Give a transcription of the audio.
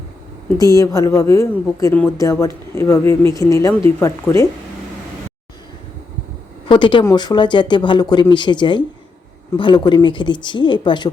দিয়ে ভালোভাবে বুকের মধ্যে আবার এভাবে মেখে নিলাম দুই পাট করে। প্রতিটা মশলা যাতে ভালো করে মিশে যায়, ভালো করে মেখে দিচ্ছি। এই পাশও।